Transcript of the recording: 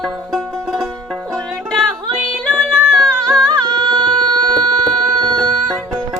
ফুলটা হইল লাল।